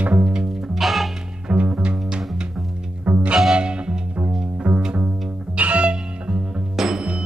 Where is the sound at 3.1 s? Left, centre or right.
Right.